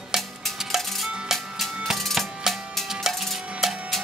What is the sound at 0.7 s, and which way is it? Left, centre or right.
Music, centre.